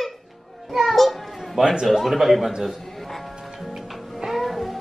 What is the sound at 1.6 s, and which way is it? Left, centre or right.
Speech, right.